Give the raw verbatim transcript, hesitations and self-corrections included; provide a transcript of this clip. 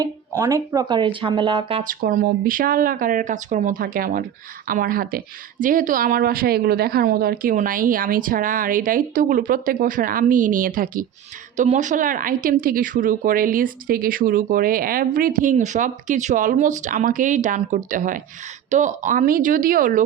অনেক প্রকারের ঝামেলা, কাজকর্ম, বিশাল আকারের কাজকর্ম থাকে আমার আমার হাতে। যেহেতু আমার বাসায় এগুলো দেখার মতো আর কেউ নাই আমি ছাড়া, আর এই দায়িত্বগুলো প্রত্যেক বছর আমিই নিয়ে থাকি। তো মশলার আইটেম থেকে শুরু করে লিস্ট থেকে শুরু করে এভরিথিং, সব কিছু অলমোস্ট আমাকেই ডান করতে হয়। তো আমি যদিও।